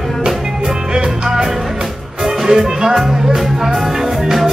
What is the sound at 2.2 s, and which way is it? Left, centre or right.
Music, centre.